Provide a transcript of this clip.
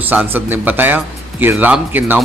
सांसद ने बताया कि राम के नाम।